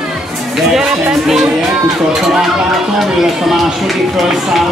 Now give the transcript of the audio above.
Gyere, Peti! Versenyzője, Kutor Csabát látom, ő lesz a második felszálló.